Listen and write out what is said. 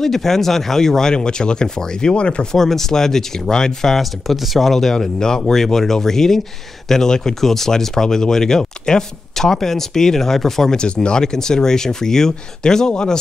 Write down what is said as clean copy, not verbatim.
Depends on how you ride and what you're looking for. If you want a performance sled that you can ride fast and put the throttle down and not worry about it overheating, then a liquid-cooled sled is probably the way to go. If top-end speed and high performance is not a consideration for you, there's a lot of